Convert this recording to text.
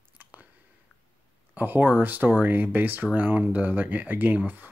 A horror story based around a game of